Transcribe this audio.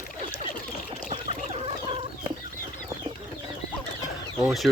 Oh.